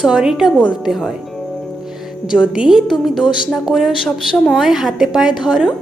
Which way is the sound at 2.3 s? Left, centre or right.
Centre.